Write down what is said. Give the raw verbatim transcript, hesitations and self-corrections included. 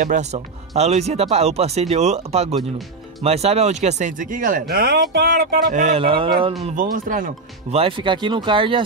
Abração. A luzinha tá apagada. Opa, acendeu, apagou de novo. Mas sabe aonde que acende isso aqui, galera? Não, para, para, para. É, não, para, não, não vou mostrar não. Vai ficar aqui no card.